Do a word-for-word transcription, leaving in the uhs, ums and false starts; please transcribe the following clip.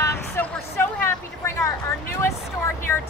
Um, so we're so happy to bring our, our newest store here.